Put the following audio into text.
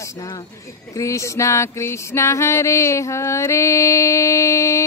Krishna Krishna Hare Hare.